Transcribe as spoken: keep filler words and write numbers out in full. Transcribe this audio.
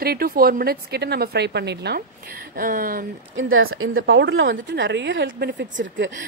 Three to four minutes கிட்ட நம்ம fry பண்ணிடலாம். இந்த இந்த பவுடரில் வந்துட்டு நிறைய ஹெல்த் பெனிஃபிட்ஸ் இருக்குது.